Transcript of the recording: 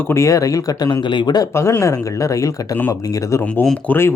கூடிய ரயில் கட்டணங்களை விட பகல் நேரங்களில் ரயில் கட்டணம் அப்படிங்கிறது ரொம்பவும் குறைவு.